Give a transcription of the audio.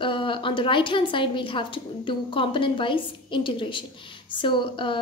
On the right hand side, we'll have to do component wise integration. So